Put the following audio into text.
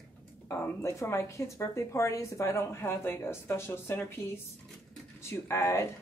Like for my kids' birthday parties, if I don't have like a special centerpiece to add,